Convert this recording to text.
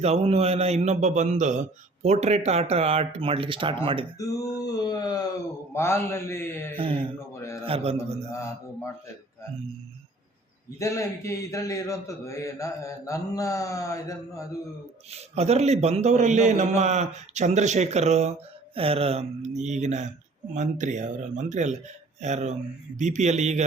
ಅವನು ಏನ ಇನ್ನೊಬ್ಬ ಬಂದು ಪೋರ್ಟ್ರೇಟ್ ಆರ್ಟ್ ಮಾಡಲಿಕ್ಕೆ ಸ್ಟಾರ್ಟ್ ಮಾಡಿದ. ಅದು ಮಾಲ್ನಲ್ಲಿ ಇನ್ನೊಬ್ಬರು ಯಾರು ಯಾರು ಬಂದು ಅದು ಮಾಡ್ತಾ ಇರ್ತಾರೆ. ಇದೆಲ್ಲ ಇದರಲ್ಲಿ ಇರುವಂತದ್ದು ನನ್ನ ಇದನ್ನು ಅದು. ಅದರಲ್ಲಿ ಬಂದವರಲ್ಲಿ ನಮ್ಮ ಚಂದ್ರಶೇಖರ್ ಯಾರು ಈಗಿನ ಮಂತ್ರಿ, ಅವರ ಮಂತ್ರಿ ಅಲ್ಲ, ಯಾರು BPL ಈಗ.